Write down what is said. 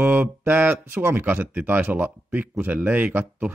Tää Suomi-kasetti taisi olla pikkusen leikattu.